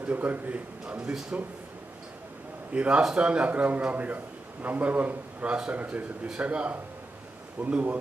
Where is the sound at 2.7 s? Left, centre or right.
Right.